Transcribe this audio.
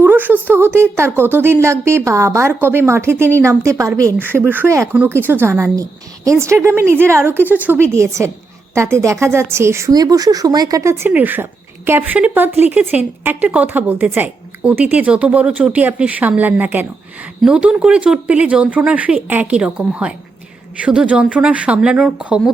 পুরো সুস্থ হতে তার কতদিন লাগবে বা আবার কবে মাঠে তিনি নামতে পারবেন সে বিষয়ে এখনও কিছু জানাননি। ইনস্টাগ্রামে নিজের আরও কিছু ছবি দিয়েছেন, তাতে দেখা যাচ্ছে শুয়ে বসে সময় কাটাচ্ছেন ঋষভ। ক্যাপশনে পন্থ লিখেছেন, একটা কথা বলতে চাই, অতীতে যত বড় চোটই আপনি সামলান না কেন, নতুন করে চোট পেলে যন্ত্রণা সেই একই রকম হয়। শুধু যন্ত্রণা সামলানোর ক্ষমতা।